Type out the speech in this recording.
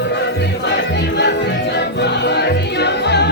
Родила Діва Сина Марія.